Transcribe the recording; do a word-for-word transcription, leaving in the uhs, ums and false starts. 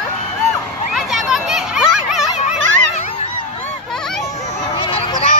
Hai chào con chị.